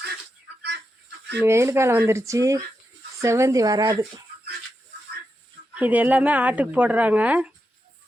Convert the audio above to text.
வெயில் காலம் வந்துருச்சு, செவ்வந்தி வராது. இது எல்லாமே ஆட்டுக்கு போடுறாங்க.